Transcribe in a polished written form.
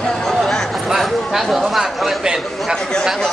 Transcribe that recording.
มาช้างเผือกพม่าทำไมเป็นครับช้างเผือก